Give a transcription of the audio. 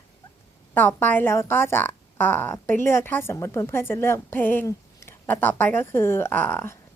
ต่อไปแล้วก็จะ ไปเลือกถ้าสมมติเพื่อนๆจะเลือกเพลง แล้วต่อไปก็คือ